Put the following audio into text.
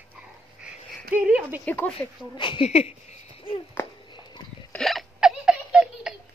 तेरी अभी एक और फेंकता हूँ।